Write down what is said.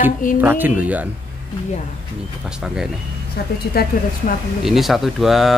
Ini rajin loh ya. Iya. Ini bekas tangga ini. 1.250.000. Ini 1250.